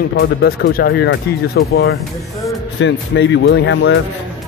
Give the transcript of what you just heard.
Probably the best coach out here in Artesia so far since maybe Willingham left.